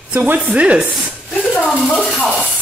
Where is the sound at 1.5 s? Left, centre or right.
Centre.